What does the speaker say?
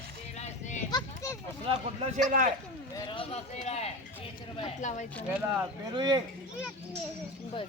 कुठला कुठला शेल आहे? लावायचं. पेला पेरू एक. बर.